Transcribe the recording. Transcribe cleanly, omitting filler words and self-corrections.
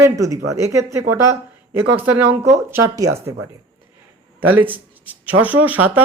To the পাওয়ার, এক্ষেত্রে কটা একক স্থানের অঙ্ক? চারটি আসতে পারে। তাহলে 627।